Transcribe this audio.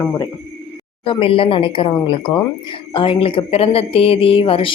முறை. இல்லைன்னு நினைக்கிறவங்களுக்கும் எங்களுக்கு பிறந்த தேதி, வருஷம்.